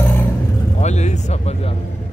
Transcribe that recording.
Olha isso, rapaziada.